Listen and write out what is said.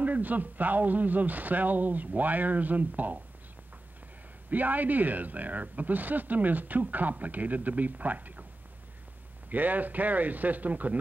Hundreds of thousands of cells, wires, and bulbs. The idea is there, but the system is too complicated to be practical. Yes, Carey's system could